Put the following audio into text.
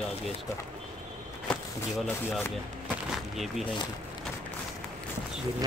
आ गया इसका, ये वाला भी आ गया, ये भी है जी।